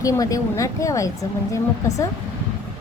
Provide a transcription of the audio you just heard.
मध्ये उन्हात ठेवायचं, म्हणजे मग कसं.